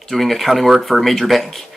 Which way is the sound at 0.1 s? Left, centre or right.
Centre.